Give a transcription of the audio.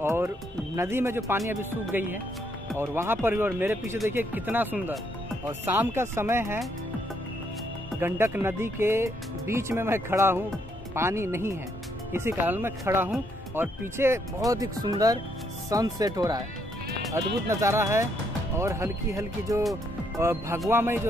और नदी में जो पानी अभी सूख गई है और वहाँ पर भी, और मेरे पीछे देखिए कितना सुंदर, और शाम का समय है, गंडक नदी के बीच में मैं खड़ा हूँ, पानी नहीं है इसी कारण मैं खड़ा हूँ। और पीछे बहुत ही सुंदर सनसेट हो रहा है, अद्भुत नज़ारा है। और हल्की हल्की जो भगवा में जो।